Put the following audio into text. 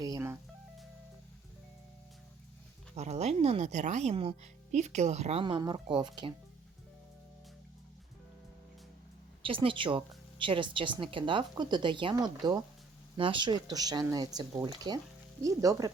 Паралельно натираємо пів кілограма морковки. Чесничок через чесникодавку додаємо до нашої тушеної цибульки і добре.